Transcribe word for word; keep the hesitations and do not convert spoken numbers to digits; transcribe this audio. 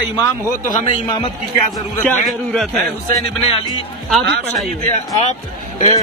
इमाम हो तो हमें इमामत की क्या जरूरत क्या है? जरूरत है? हुसैन इब्ने अली, आप, आप शहीद, आप।